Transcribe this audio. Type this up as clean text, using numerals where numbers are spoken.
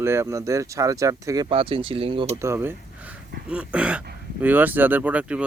আপনাদের 4.5 থেকে 5 ইঞ্চি লিঙ্গ হতে হবে। ভিউয়ার্স, যাদের প্রোডাক্টটি।